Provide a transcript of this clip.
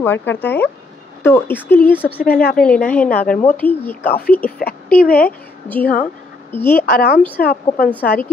Work करता है। तो इसके लिए सबसे पहले आपने लेना है नागरमोथी। ये काफ़ी इफ़ेक्टिव है। जी हाँ, ये आराम से आपको पंसारी की